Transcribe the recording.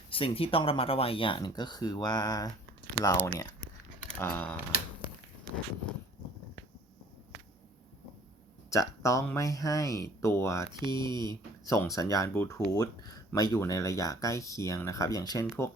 สิ่งที่ต้องระมัดระวังอย่างหนึ่งก็คือว่าเราเนี่ย จะต้องไม่ให้ตัวที่ส่งสัญญาณบลูทูธมาอยู่ในระยะใกล้เคียงนะครับ อย่างเช่นพวก